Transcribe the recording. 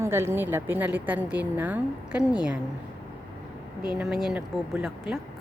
Tanggal nila, pinalitan din ng kanyan. Hindi naman yan nagbubulaklak.